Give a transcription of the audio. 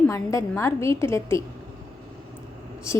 മണ്ടന്മാർ വീട്ടിലെത്തി.